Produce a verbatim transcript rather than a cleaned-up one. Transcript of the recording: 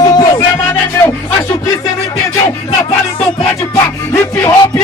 O problema não é meu, acho que cê não entendeu. Na fala então pode pá, hip hop.